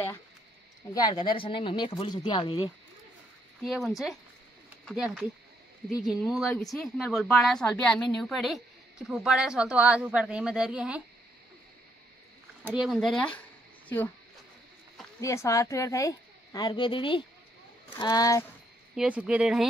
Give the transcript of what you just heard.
गाड का दर्शन नहीं मैं मेरे बोली छु दिया दे ते कुन चाहिँ देखती दिघिन मुला बिछि मेरे बोल बडा साल बिहा में न्यू पड़े कि फु बडा साल तो आज ऊपर कहीं में दरिए हैं। अरे ये गुन दरिया त्यो दे सार पेड़ थे are गोदड़ी यो छ गोदड़ी है।